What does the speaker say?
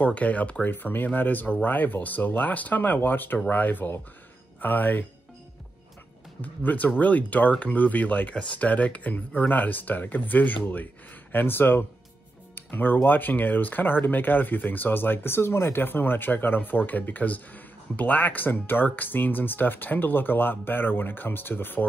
4K upgrade for me, and that is Arrival. So last time I watched Arrival, it's a really dark movie, like aesthetic and, or not aesthetic, visually. And so when we were watching it, it was kind of hard to make out a few things. So I was like, this is one I definitely want to check out on 4K because blacks and dark scenes and stuff tend to look a lot better when it comes to the